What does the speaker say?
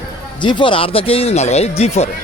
G4 అర్ధ KG 40 G4.